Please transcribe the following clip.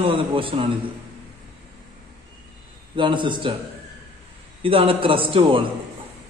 എന്ന് പറഞ്ഞ പോർഷനാണിത്. ഇതാണ് സിസ്റ്റേൺ. ഇതാണ് ക്രസ്റ്റ് വോൾ.